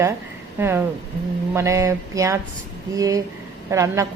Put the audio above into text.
মানে পেঁয়াজ দিয়ে রান্না।